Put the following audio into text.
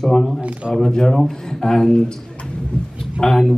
Toronto and Scarborough General, and.